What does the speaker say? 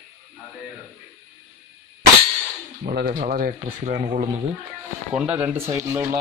വളരെ വളരെ അക്രസിലാണ് കൊള്ളുന്നത്. കൊണ്ട രണ്ട് സൈഡിലുള്ള.